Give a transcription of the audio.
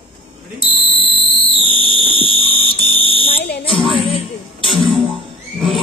Smile, energy, energy.